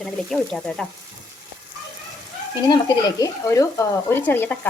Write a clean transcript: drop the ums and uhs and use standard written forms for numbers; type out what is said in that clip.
ഇതിലേക്ക് ഒഴിക്കാത്തത് കേട്ടോ. ഇനി നമുക്കിതിലേക്ക് ഒരു ചെറിയ തക്കാളി.